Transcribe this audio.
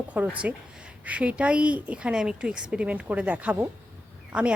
খরচে, সেটাই এখানে আমি একটু এক্সপেরিমেন্ট করে দেখাবো। আমি।